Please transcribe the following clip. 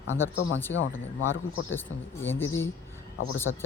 అందరితో మంచిగా ఉంటుంది. మార్కులు కొట్టేస్తుంది. ఏందిది? అప్పుడు సత్య.